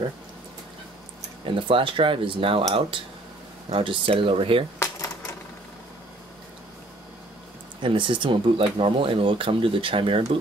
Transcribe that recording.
And the flash drive is now out. I'll just set it over here. And the system will boot like normal, and it will come to the Chimera boot.